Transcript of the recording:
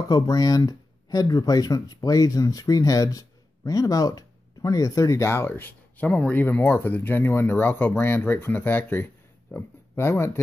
Norelco brand head replacements, blades and screen heads, ran about $20 to $30. Some of them were even more for the genuine Norelco brand right from the factory. So, but I went